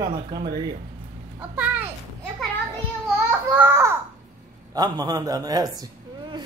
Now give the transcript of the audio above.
Ó, na câmera aí, ó. Ô pai, eu quero abrir o ovo! Amanda, não é assim?